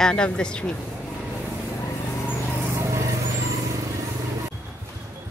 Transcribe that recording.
End of the street.